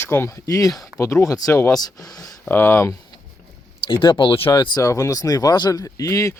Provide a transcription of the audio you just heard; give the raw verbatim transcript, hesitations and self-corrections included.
І, по-друге, це у вас е, іде, виходить, виносний важель і.